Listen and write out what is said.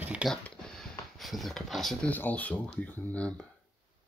Gap for the capacitors. Also, you can